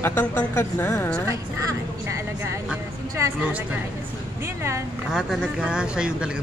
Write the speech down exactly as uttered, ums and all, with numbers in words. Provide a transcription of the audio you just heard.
At ang tangkad na. Tsaka ina, inaalagaan niya si Jazz, Close inaalagaan niya si Dylan. Ah, talaga. Siya yung talagang.